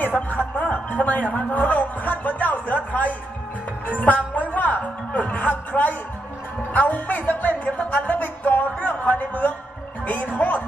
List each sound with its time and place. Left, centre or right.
0.4 s a sound: left
1.3 s a woman's voice: left
6.7 s music: left